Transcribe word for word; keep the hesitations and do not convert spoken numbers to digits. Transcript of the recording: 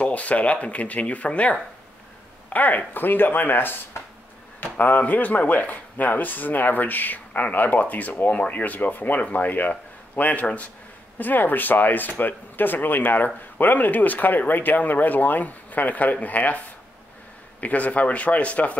All set up and continue from there. All right, cleaned up my mess. Um, here's my wick. Now, this is an average, I don't know, I bought these at Walmart years ago for one of my uh, lanterns. It's an average size, but it doesn't really matter. What I'm gonna do is cut it right down the red line, kinda cut it in half, because if I were to try to stuff